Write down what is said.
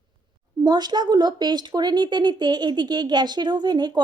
মশলাগুলো পেস্ট করে নিতে নিতে এদিকে গ্যাসের ওভেনে।